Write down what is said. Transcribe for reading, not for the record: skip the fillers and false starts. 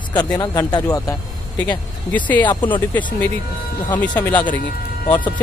कर देना, घंटा जो आता है, ठीक है, जिससे आपको नोटिफिकेशन मेरी हमेशा मिला करेगी। और सबसे